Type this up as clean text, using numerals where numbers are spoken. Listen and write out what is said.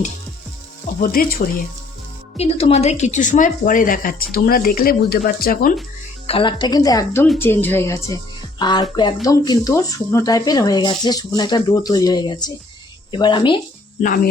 ওপর দিয়ে ছড়িয়ে। কিন্তু তোমাদের কিছু সময় পরে দেখাচ্ছি, তোমরা দেখলে বুঝতে পারছো এখন কালারটা কিন্তু একদম চেঞ্জ হয়ে গেছে আর একদম কিন্তু শুকনো টাইপের হয়ে গেছে, শুকনো একটা ডো তৈরি হয়ে গেছে। এবার আমি নামিয়ে।